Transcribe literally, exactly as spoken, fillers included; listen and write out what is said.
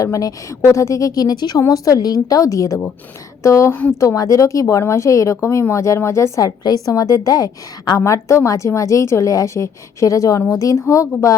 মানে কোথা থেকে কিনেছি সমস্ত লিঙ্কটাও দিয়ে দেবো। তো তোমাদেরও কি বরমশাই এরকমই মজার মজার সারপ্রাইজ তোমাদের দেয়? আমার তো মাঝে মাঝেই চলে আসে, সেটা জন্মদিন হোক বা।